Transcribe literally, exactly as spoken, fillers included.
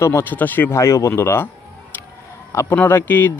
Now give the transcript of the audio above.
মৎস্যচাষী ভাই ও বন্ধুরা, আপনারা কি